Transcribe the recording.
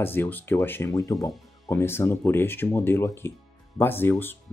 Baseus que eu achei muito bom, começando por este modelo aqui, Baseus